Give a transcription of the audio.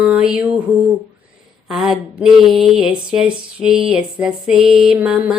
ఆయుః. అగ్నే యశస్వి యశసే మమ.